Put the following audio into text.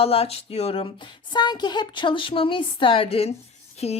Bağlaç diyorum. Sanki hep çalışmamı isterdin ki.